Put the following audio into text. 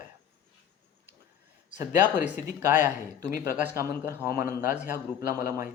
सध्या परिस्थिती काय आहे? तुम्ही प्रकाश कामनकर हवामान अंदाज ह्या ग्रुपला मला माहिती.